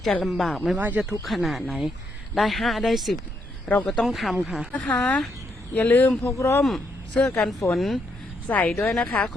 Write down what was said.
จะลำบากไม่ว่าจะทุกข์ขนาดไหน ได้5ได้10เราก็ต้องทำค่ะนะคะ อย่าลืมพกร่มเสื้อกันฝนใส่ด้วยนะคะ